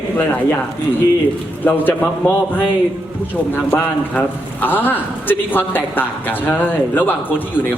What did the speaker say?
หลาย ๆ อย่างที่เราจะมามอบให้ผู้ชมทางบ้านครับ จะมีความแตกต่างกัน ใช่ ระหว่างคนที่อยู่ใน